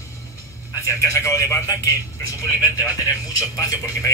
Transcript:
Hacia el que ha sacado de banda, que presumiblemente va a tener mucho espacio porque nadie